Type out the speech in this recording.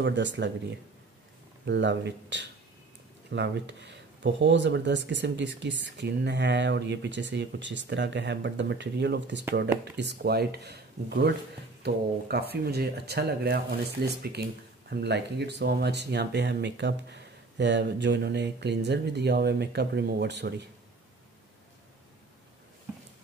ज़बरदस्त लग रही है। Love it, love it. बहुत ज़बरदस्त किस्म की इसकी स्किन है और ये पीछे से ये कुछ इस तरह का है, but the material of this product is quite good. तो काफ़ी मुझे अच्छा लग रहा है, honestly speaking I am liking it so much. यहाँ पे है मेकअप, जो इन्होंने क्लींजर भी दिया हुआ है, makeup remover sorry.